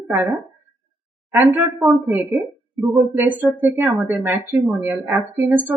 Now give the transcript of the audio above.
তারা Android phone থেকে Google play store থেকে আমাদের ম্যাট্রিমোনিয়াল অ্যাপসটি ইনস্টল।